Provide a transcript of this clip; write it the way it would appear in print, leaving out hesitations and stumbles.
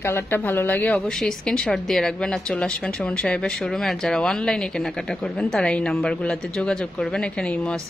কালারটা ভালো লাগে অবশ্যই স্ক্রিনশট দিয়ে রাখবেন আর চলে আসবেন সুমন সাহেবের শোরুমে। আর যারা অনলাইনে কেনাকাটা করবেন তারা এই নাম্বারগুলোতে যোগাযোগ করবেন। এখানে ইমো আছে।